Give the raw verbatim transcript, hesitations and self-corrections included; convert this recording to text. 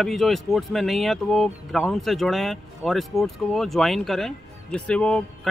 अभी जो स्पोर्ट्स में नहीं है तो वो ग्राउंड से जुड़ें और स्पोर्ट्स को वो ज्वाइन करें, जिससे वो।